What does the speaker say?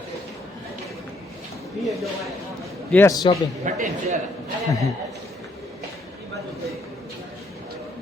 Gas shopping.